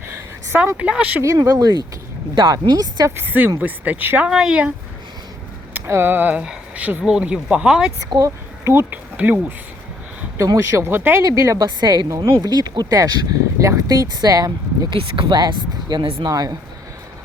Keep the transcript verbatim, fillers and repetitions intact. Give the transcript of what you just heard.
Сам пляж, він великий. Да, місця всім вистачає, е, шезлонгів багацько, тут плюс. Тому що в готелі біля басейну, ну, влітку теж лягти — це якийсь квест, я не знаю.